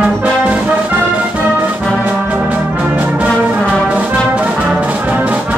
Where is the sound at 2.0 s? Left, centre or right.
Right.